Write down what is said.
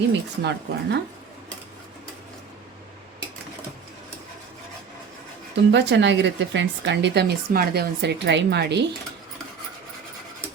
Mix ಮಾಡ್ಕೊಳ್ಳೋಣ. ತುಂಬ ಚೆನ್ನಾಗಿರುತ್ತೆ ಫ್ರೆಂಡ್ಸ್, ಖಂಡಿತ ಮಿಸ್ ಮಾಡದೆ ಒಂದ್ಸರಿ ಟ್ರೈ ಮಾಡಿ.